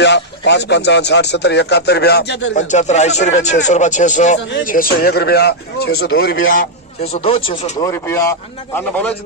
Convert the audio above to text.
5, 55, 60, 70, 71 रुपया, 75, 80 रुपया, 600 रुपया, 600, 601 रुपया, 602 रुपया, 602, 602 रुपया. अन्न बोलायचं.